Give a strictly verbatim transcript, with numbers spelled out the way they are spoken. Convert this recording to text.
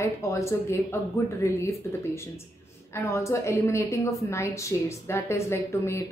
Also give a good relief to the patients. And also eliminating of nightshades, that is like tomato.